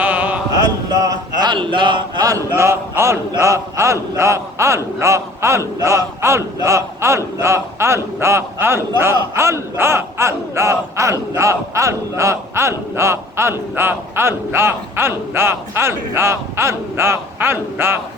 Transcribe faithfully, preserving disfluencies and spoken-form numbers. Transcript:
আল্লাহ আল্লাহ আল্লাহ আল্লাহ আল্লাহ আল্লাহ আল্লাহ আল্লাহ আল্লাহ আল্লাহ আল্লাহ আল্লাহ আল্লাহ আল্লাহ আল্লাহ আল্লাহ আল্লাহ আল্লাহ আল্লাহ আল্লাহ আল্লাহ আল্লাহ।